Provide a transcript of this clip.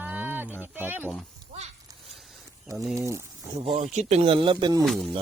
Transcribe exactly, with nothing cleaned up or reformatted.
นะครับผม อันนี้พอคิดเป็นเงินแล้วเป็นหมื่นนะ